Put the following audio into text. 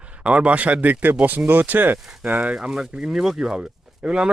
আমার বাসায় দেখতে পছন্দ হচ্ছে, আমরা নিব কিভাবে? এগুলো আমরা।